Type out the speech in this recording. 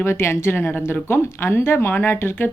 25 நடந்திருக்கும். அந்த மாநாட்டிற்கு